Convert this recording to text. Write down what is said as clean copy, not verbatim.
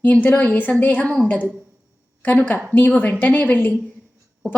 ఇందులో ఏ సందేహము ఉండదు. కనుక నీవు వెంటనే వెళ్ళి.